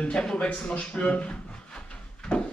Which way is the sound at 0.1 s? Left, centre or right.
Left.